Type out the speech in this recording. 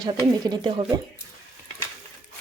সাথে মেখে নিতে হবে।